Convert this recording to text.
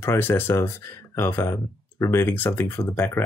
Process of removing something from the background.